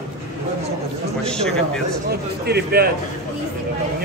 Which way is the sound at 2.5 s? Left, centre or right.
Right.